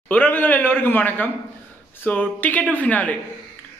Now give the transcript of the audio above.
உறவுகள் எல்லோருக்கும் வணக்கம். So ticket to finale.